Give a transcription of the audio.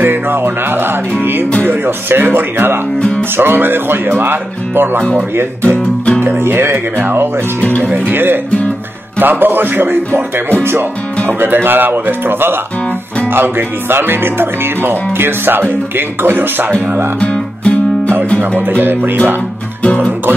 No hago nada, ni limpio, ni observo, ni nada. Solo me dejo llevar por la corriente. Que me lleve, que me ahogue, si es que me quiere. Tampoco es que me importe mucho, aunque tenga la voz destrozada. Aunque quizás me mienta a mí mismo, quién sabe, quién coño sabe nada. La última botella de Priva, con un coño.